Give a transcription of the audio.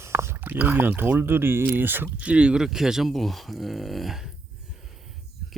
여기는 돌들이 석질이 그렇게 전부.